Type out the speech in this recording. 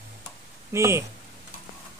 Nih.